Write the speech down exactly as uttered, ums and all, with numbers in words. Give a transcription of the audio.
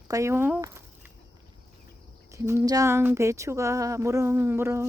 볼까요? 김장 배추가 무럭무럭.